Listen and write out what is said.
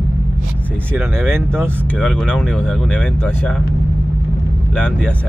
Se hicieron eventos, quedó algún ómnibus de algún evento allá. Landias.